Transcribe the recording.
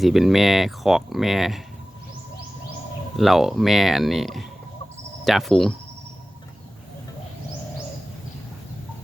สิเป็นแม่คอกแม่ เหล่าแม่อันนี้ จ่าฝูง